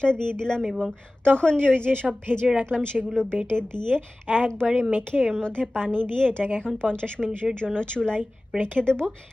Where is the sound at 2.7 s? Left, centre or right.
Left.